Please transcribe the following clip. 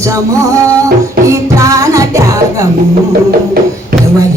ఈ ప్రాణ త్యాగము. ఎవరి.